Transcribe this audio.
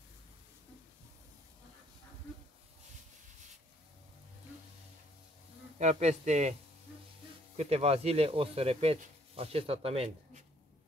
Iar peste câteva zile o să repet acest tratament.